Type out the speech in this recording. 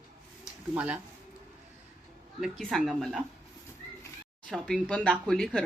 तुम्हाला नक्की सांगा मला. शॉपिंग पण दाखवली खरं.